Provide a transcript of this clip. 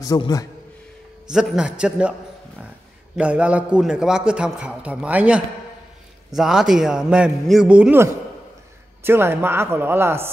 Dùng rồi, rất là chất lượng. Đời Balakun này các bác cứ tham khảo thoải mái nhá. Giá thì mềm như bún luôn. Chiếc này mã của nó là.